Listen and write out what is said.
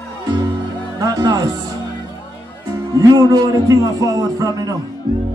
Not nice. You know the thing I forward from, you know.